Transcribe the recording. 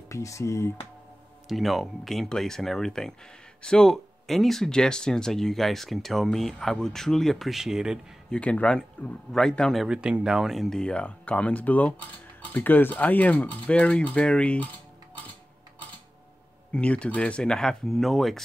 PC, you know, gameplays and everything. So any suggestions that you guys can tell me, I will truly appreciate it. You can write down everything down in the comments below, because I am very, very new to this and I have no